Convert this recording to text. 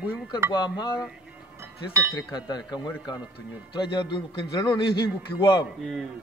Wibuke Rwampara. Fese tereka da, reka nkwereke ahantu tunyura. Turagenda duhinguka inzira, none ihinguka iwabo.